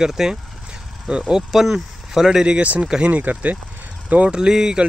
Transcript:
करते हैं, open flood irrigation कहीं नहीं करते। टोटली।